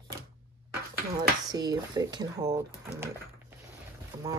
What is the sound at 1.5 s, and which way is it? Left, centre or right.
Speech, centre.